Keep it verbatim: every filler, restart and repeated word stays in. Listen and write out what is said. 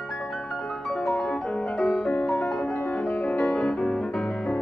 (no speech)